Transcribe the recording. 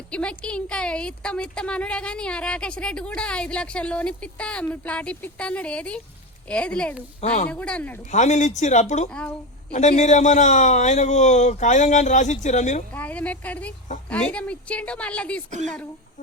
మెక్కి మెక్కి ఇంకా ఇత్తం ఇత్తం అనుడే కానీ ఆ రాకేష్ రెడ్డి కూడా 5 లక్షల లోన్ ఇప్పిస్తా, ప్లాట్ ఇప్పిస్తా అన్నాడు. ఏది ఏది లేదు. ఆయన కూడా అన్నాడు. హామీలు ఇచ్చిర్రు అప్పుడు? ఆవు. అంటే మీరేమైనా ఆయనకు కాగితం కానీ రాసి ఇచ్చిర్రా మీరు? కాగితం ఎక్కడిది? కాగితం ఇచ్చిండు, మళ్ళా తీసుకున్నారు.